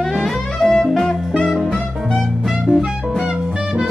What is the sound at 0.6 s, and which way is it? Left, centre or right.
Jazz, centre.